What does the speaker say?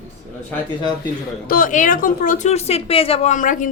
37,300 টাকা। তো এরকম প্রচুর সেট পেয়ে যাব আমরা। কিন্তু।